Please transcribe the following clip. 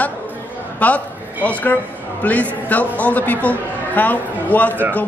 But Oscar, please tell all the people how was the